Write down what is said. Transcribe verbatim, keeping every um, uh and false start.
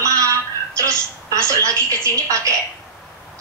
Terus masuk lagi ke sini pakai.